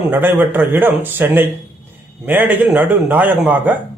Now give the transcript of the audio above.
நடைபெற்ற இடம் சென்னை. மேடையில் நடுநாயகமாக.